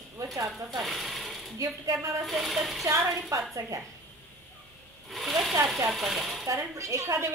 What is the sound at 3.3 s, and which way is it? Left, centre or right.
Speech, right.